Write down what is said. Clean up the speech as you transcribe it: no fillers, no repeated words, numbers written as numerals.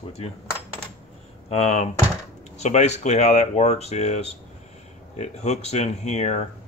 With you. So basically how that works is it hooks in here.